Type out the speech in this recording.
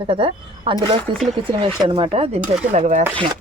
కదా, అందులో తీసిన కిచెన్ వేస్ట్ అనమాట. దీనికైతే ఇలాగ వేస్తున్నాం.